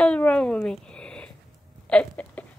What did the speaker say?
What's wrong with me?